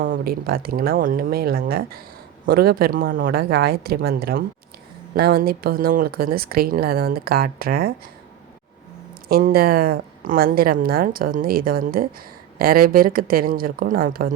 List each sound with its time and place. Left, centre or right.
0.0 s speech: right
9.3 s speech: right